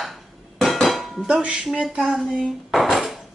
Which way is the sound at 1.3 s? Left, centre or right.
Right.